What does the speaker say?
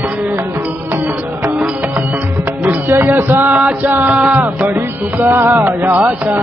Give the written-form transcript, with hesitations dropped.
निश्चय साचा बडी तुका याचा.